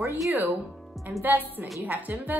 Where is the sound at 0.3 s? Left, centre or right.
Right.